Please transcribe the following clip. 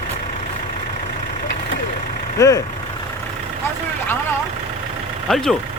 네. 팥을 알아? 알죠?